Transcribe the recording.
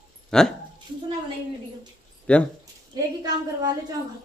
हैं? तुमसे ना बनाई वीडियो। क्या? एक ही काम करवा ले चाहो।